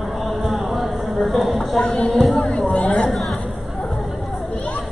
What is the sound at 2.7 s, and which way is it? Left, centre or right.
Chatter, left.